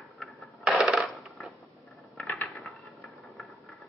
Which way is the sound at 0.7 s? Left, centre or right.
Centre.